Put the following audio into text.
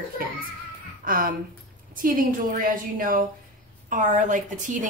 Kids. Teething jewelry, as you know, are like the teething.